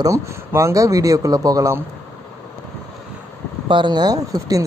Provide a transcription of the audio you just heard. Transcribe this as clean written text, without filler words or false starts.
வரும். வாங்க வீடியோக்குள்ளே போகலாம். பாருங்கள், 15.